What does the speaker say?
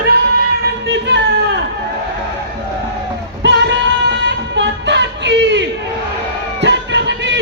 भारत माता की, छत्रपती.